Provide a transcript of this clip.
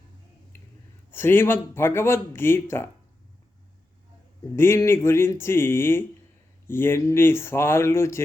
శ్రీమద్ భగవద్గీత దీన్ని గురించి ఎన్నిసార్లు.